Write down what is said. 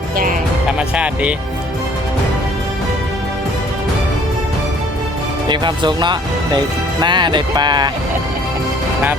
จ้า ธรรมชาติดี มีความสุขเนาะได้หน้าได้ปลา ครับ